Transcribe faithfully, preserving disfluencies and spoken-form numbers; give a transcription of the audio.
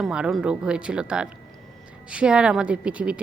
মারণ রোগ হয়েছিল তার। সে আর আমাদের পৃথিবীতে।